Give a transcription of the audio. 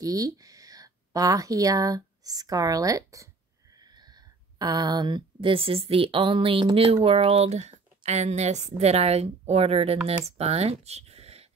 Bahia Scarlet. This is the only New World and this that I ordered in this bunch.